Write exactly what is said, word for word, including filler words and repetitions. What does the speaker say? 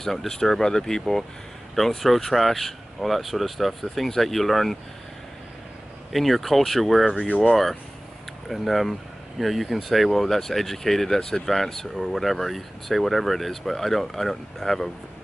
Don't disturb other people, don't throw trash, all that sort of stuff. The things that you learn in your culture wherever you are. And um, you know, you can say, well, that's educated, that's advanced, or whatever. You can say whatever it is, but I don't, I don't have a